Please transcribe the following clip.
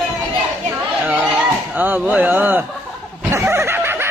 Oh, boy, oh.